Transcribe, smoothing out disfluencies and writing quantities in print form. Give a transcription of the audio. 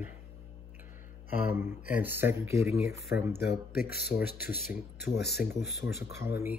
And segregating it from the big source to a single source of colony.